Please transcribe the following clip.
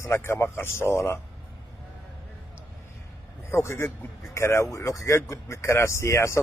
Kama qarsoona. Muxuu kaga gudbi karaa? Wuxuu kaga gudbi karaa siyaasad.